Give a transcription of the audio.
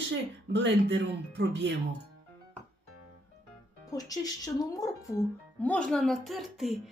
Блендером проб'ємо. Почищену моркву можна натерти.